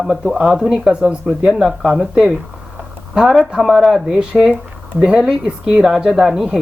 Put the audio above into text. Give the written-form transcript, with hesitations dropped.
ಮತ್ತು ಆಧುನಿಕ ಸಂಸ್ಕೃತಿಯನ್ನು ಕಾಣುತ್ತೇವೆ. भारत हमारा देश है, दहली इसकी राजधानी है.